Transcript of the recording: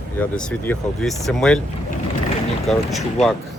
Я десь від'їхав 200 миль. Мені, коротше, чувак.